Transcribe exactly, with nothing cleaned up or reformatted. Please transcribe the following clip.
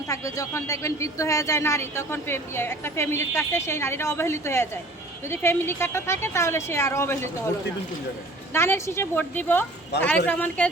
থাকবে। যখন দেখবেন বৃদ্ধ হয়ে যায় নারী, তখন ফে- ইয়ে, একটা ফ্যামিলির কাছে সেই নারীরা অবহেলিত হয়ে যায়। যদি ফ্যামিলি কার্ডটা থাকে তাহলে সে আর অবহেলিত হলো না। ধানের শীষে ভোট দিব তারেক রহমানকে।